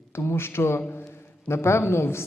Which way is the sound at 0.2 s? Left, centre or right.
Left.